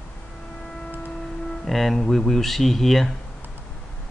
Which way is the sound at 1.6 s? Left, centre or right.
Centre.